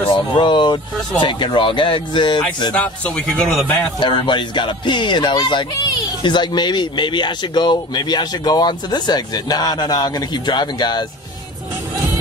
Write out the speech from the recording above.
Wrong road, taking wrong exits. I stopped so we could go to the bathroom. Everybody's got to pee, and now he's like, maybe I should go on to this exit. Nah, I'm gonna keep driving, guys.